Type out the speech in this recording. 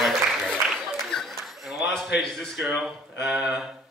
And the last page is this girl.